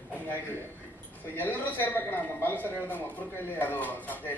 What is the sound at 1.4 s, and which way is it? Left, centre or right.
Speech, left.